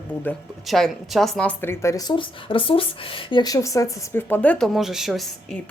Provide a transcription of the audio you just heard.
Буде час, настрій та ресурс. Якщо все це співпаде, то може щось і.